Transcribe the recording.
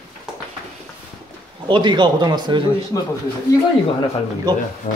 어디가 고장났어요, 이거 신발 박스에서 이거 하나 갈면 돼. 이거?